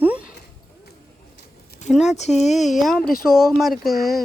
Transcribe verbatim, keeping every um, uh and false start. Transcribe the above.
என்னாச்சு? ஏன் அப்படி சோகமாக இருக்கு?